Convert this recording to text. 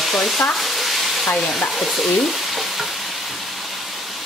Soy sauce ហើយនឹងដាក់ទឹកស៊ីអ៊ីវ។